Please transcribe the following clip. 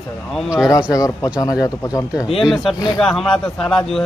चेहरा से अगर पहचाना जाए तो पहचानते हैं? देह में सटने का हमारा तो सारा जो है।